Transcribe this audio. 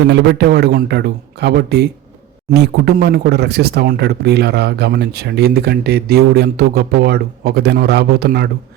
నిలబెట్టేవాడుగా ఉంటాడు. కాబట్టి నీ కుటుంబాన్ని కూడా రక్షిస్తూ ఉంటాడు. ప్రియులారా, గమనించండి. ఎందుకంటే దేవుడు ఎంతో గొప్పవాడు. ఒక దినం రాబోతున్నాడు.